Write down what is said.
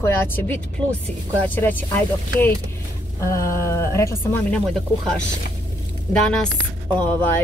Koja će biti plus i koja će reći ajde okej. Rekla sam mami nemoj da kuhaš danas,